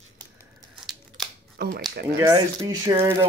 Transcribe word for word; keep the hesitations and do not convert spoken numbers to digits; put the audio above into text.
Oh my goodness. And guys, be sure to